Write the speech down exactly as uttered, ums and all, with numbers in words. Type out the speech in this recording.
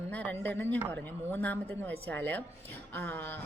ഒന്ന് രണ്ടെണ്ണം ഞാൻ പറഞ്ഞു. മൂന്നാമത്തെന്ന് വെച്ചാൽ.